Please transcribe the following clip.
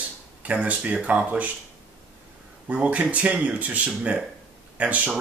Can this be accomplished? We will continue to submit and surrender.